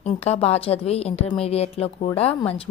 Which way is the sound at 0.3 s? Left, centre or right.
Left.